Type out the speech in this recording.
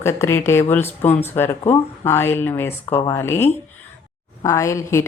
ఒక 3 table spoons వరకు ఆయిల్ని వేసుకోవాలి. Oil heat